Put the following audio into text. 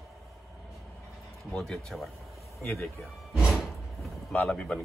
बहुत ही अच्छा वर्क। ये देखिए आप, माला भी बन।